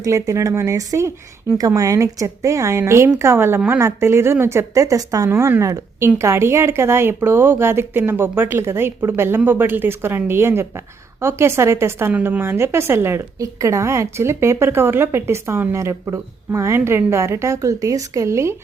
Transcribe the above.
తినడం అనేసి ఇంకా మా ఆయనకి చెప్తే ఆయన ఏం కావాలమ్మా నాకు తెలీదు, నువ్వు చెప్తే తెస్తాను అన్నాడు. ఇంకా అడిగాడు కదా, ఎప్పుడో ఉగాదికి తిన్న బొబ్బట్లు కదా, ఇప్పుడు బెల్లం బొబ్బట్లు తీసుకురండి అని చెప్పా. ఓకే సరే తెస్తానుండమ్మా అని చెప్పేసి వెళ్ళాడు. ఇక్కడ యాక్చువల్లీ పేపర్ కవర్లో పెట్టిస్తా ఉన్నారు ఎప్పుడు. మా ఆయన 2 అరిటాకులు తీసుకెళ్ళి.